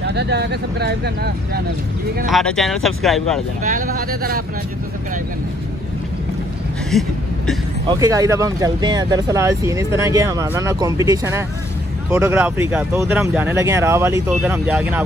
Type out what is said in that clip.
चाचा जाके सब्सक्राइब करना चैनल, ठीक है ना? हाँ, चैनल सब्सक्राइब कर देना। मोबाइल दिखा दे जरा अपना जिसको सब्सक्राइब करना। ओके गाइस, अब हम चलते हैं। दरअसल आज सीन इस तरह के हमारा ना कंपटीशन है फोटोग्राफी का, तो उधर हम जाने लगे हैं राह वाली, तो उधर हम जाके ना।